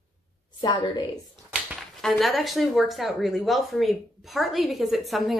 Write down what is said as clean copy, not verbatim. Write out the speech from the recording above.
Saturdays. And that actually works out really well for me, partly because it's something